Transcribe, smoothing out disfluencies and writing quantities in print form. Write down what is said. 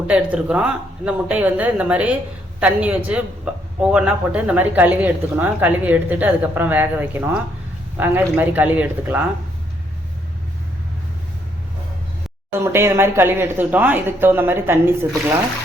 முட்டை எடுத்துருக்குறோம். இந்த முட்டையை வந்து இந்த மாதிரி தண்ணி வச்சு ஒவ்வொன்றா போட்டு இந்த மாதிரி கழுவி எடுத்துக்கணும். கழுவி எடுத்துகிட்டு அதுக்கப்புறம் வேக வைக்கணும். வாங்க இது மாதிரி கழுவி எடுத்துக்கலாம். முட்டையை இது மாதிரி கழுவி எடுத்துக்கிட்டோம். இதுக்கு தகுந்த மாதிரி தண்ணி சேர்த்துக்கலாம்.